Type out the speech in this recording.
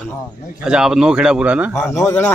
अच्छा, आप नौ खेड़ा पूरा ना? हाँ, नौ जणा।